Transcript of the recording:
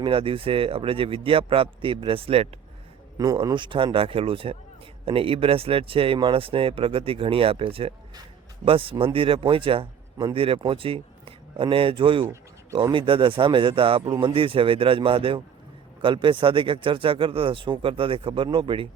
દિવસે આપણે જે વિદ્યા પ્રાપ્તિ બ્રેસલેટનું અનુષ્ઠાન રાખેલું છે અને એ બ્રેસલેટ છે એ માણસને પ્રગતિ ઘણી આપે છે. બસ મંદિરે પહોંચ્યા. મંદિરે પહોંચી અને જોયું તો અમિત દાદા સામે જ હતા. આપણું મંદિર છે વૈદરાજ મહાદેવ. કલ્પેશ સાથે ક્યાંક ચર્ચા કરતા હતા, શું કરતા તે ખબર ન પડી.